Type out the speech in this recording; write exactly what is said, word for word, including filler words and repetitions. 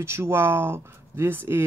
You all, this is.